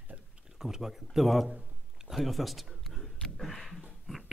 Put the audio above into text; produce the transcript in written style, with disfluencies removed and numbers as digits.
Kommer tilbake. Det var Høyre først.